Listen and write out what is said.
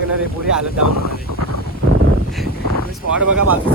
लागणार आहे, पुरी हालत डाऊन होणार आहे. स्पॉट बघा बाजू.